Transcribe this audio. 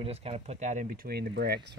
We just kind of put that in between the bricks.